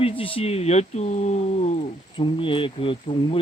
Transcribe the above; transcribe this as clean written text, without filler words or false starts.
WBGC 12종류의 그 동물.